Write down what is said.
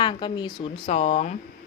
างก็มี 02